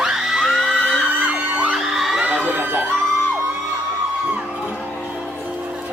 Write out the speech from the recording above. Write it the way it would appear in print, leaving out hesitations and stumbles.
เดี๋ยวมาช่วยกันจ้ะ